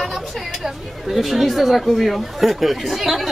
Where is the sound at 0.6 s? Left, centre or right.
Centre.